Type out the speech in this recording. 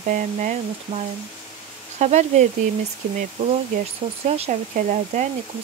Bəyənməyi unutmayın. Xəbər verdiyimiz kimi, bloger sosial şəbəkələrdə Niko.